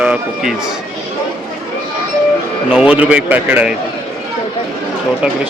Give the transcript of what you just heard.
Cookies 90 रुपये एक packet आहे. छोटा.